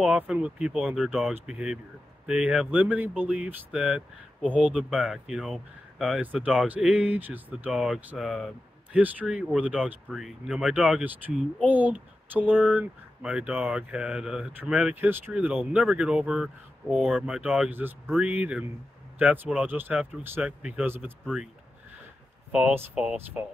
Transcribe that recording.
Often with people and their dog's behavior. They have limiting beliefs that will hold them back. You know, it's the dog's age, it's the dog's history, or the dog's breed. You know, my dog is too old to learn. My dog had a traumatic history that I'll never get over, or my dog is this breed and that's what I'll just have to accept because of its breed. False, false, false.